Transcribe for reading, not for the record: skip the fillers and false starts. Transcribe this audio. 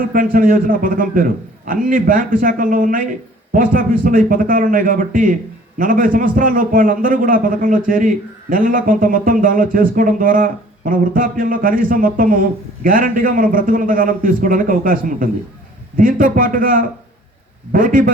Pension Yojana పథకం పేరు. అన్ని బ్యాంకు శాఖల్లో ఉన్నాయి, పోస్ట్ ఆఫీసులో ఈ పథకాలు ఉన్నాయి. కాబట్టి 40 సంవత్సరాల లోపు వాళ్ళందరూ కూడా ఆ పథకంలో చేరి నెలల కొంత మొత్తం దానిలో చేసుకోవడం ద్వారా మన వృద్ధాప్యంలో కనీసం మొత్తము గ్యారంటీగా మనం బ్రతుకున్నంతకాలం తీసుకోవడానికి అవకాశం ఉంటుంది. దీంతో పాటుగా బేటీ.